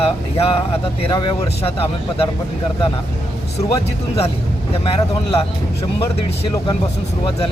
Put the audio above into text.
या आता 13व्या वर्षात आम्ही पदार्पण करताना सुरुवात जिथून झाली त्या मॅरेथॉनला 100-150 लोकांपासून सुरुवात झाली.